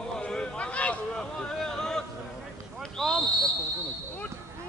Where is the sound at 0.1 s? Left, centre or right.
Centre.